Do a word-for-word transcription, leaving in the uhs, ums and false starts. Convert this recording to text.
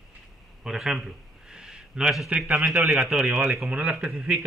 Por ejemplo. No es estrictamente obligatorio, ¿vale? Como no la especifica.